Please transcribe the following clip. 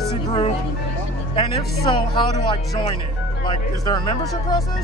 Group? And if so, how do I join it? Like, is there a membership process?